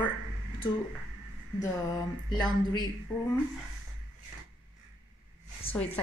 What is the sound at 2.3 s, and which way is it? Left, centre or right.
Speech, centre.